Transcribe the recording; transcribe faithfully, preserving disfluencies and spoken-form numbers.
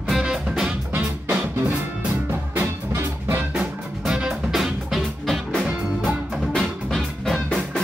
(no speech)